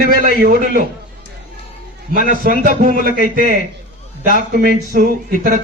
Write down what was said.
2007లో మన సొంత భూములకైతే డాక్యుమెంట్స్ ఇతర.